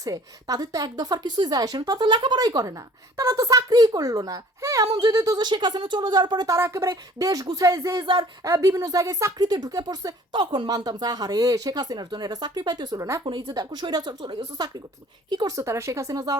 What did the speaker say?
তাদের তো এক দফার কিছুই যায় আসে না, তারা তো লেখাপড়াই করে না, তারা তো চাকরিই করলো না। হ্যাঁ, এমন যদি তো যে শেখ হাসিনা চলে যাওয়ার পরে তারা একেবারে দেশ গুছায় যে যার বিভিন্ন জায়গায় চাকরিতে ঢুকে পড়ছে, তখন মানতাম যে আহারে শেখ হাসিনার জন্য এরা চাকরি পাইতেছিল না, এখন এই যে দেখো স্বৈরাচার চলে গেছে চাকরি করতেছে। কি করছে তারা শেখ হাসিনা যাওয়ার?